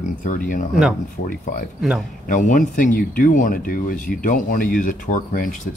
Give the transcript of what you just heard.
130 and 145. No. Now, one thing you do want to do is you don't want to use a torque wrench that